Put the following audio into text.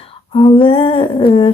Але